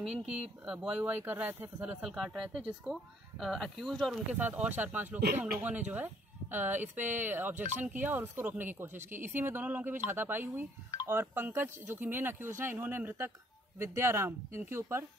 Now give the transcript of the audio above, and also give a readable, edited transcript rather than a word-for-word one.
जमीन की बुआई उआई कर रहे थे, फसल वसल काट रहे थे, जिसको अक्यूज्ड और उनके साथ और 4-5 लोग थे, उन लोगों ने जो है इस पे ऑब्जेक्शन किया और उसको रोकने की कोशिश की। इसी में दोनों लोगों के बीच हाथापाई हुई और पंकज जो कि मेन अक्यूज्ड हैं, इन्होंने मृतक विद्याराम, जिनके ऊपर